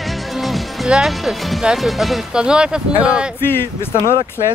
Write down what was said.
Klasse, klasse. Altså, hvis der er noget, jeg kan finde ud af. Hallo, Fie, hvis der er noget, der er klasse.